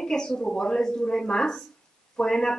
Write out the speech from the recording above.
Que su rubor les dure más, pueden